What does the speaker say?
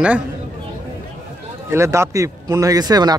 না এলে দাঁত কি পূর্ণ হয়ে গেছে? মানে।